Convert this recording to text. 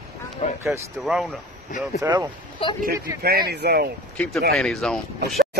Don't catch the Rona. Don't tell them. Keep your panties on. Keep the panties on.